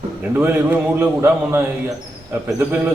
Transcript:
2023లో కూడా మొన్న పెద్దపల్లిలో.